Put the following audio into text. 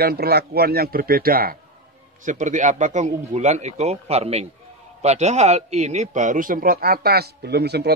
Perlakuan yang berbeda. Seperti apa keunggulan eco farming? Padahal ini baru semprot atas, belum semprot.